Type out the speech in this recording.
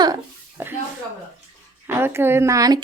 അതൊക്കെ നാണി.